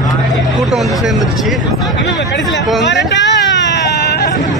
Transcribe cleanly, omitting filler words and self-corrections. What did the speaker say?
கூட்டம் வந்து சேர்ந்துருச்சு. இப்போ வந்து.